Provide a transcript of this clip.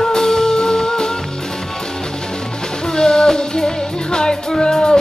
Broken heart, broken.